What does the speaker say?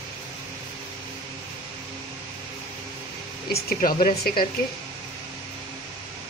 इसके बराबर ऐसे करके।